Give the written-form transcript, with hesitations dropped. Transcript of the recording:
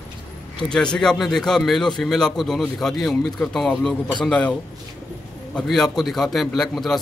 तो जैसे कि आपने देखा, मेल और फीमेल आपको दोनों दिखा दिए। उम्मीद करता हूँ आप लोगों को पसंद आया हो। अभी आपको दिखाते हैं ब्लैक मद्रासी।